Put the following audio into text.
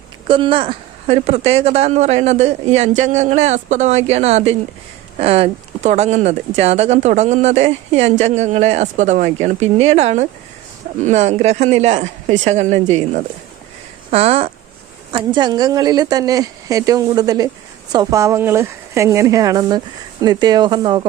ക്കുന്ന ഒരു പ്രത്യേകത എന്ന് പറയുന്നത് ഈ അഞ്ചംഗങ്ങളെ ആസ്പദമാക്കിയാണ് ആദ്യം തുടങ്ങുന്നത്. ജാതകം തുടങ്ങുന്നതേ ഈ അഞ്ചംഗങ്ങളെ ആസ്പദമാക്കിയാണ്. പിന്നീടാണ് ഗ്രഹനില വിശകലനം ചെയ്യുന്നത്. ആ അഞ്ചംഗങ്ങളിൽ തന്നെ ഏറ്റവും കൂടുതൽ സ്വഭാവങ്ങൾ എങ്ങനെയാണെന്ന് നിത്യയോഗം നോക്കുമ്പോൾ.